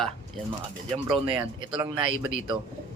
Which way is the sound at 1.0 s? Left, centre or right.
Right.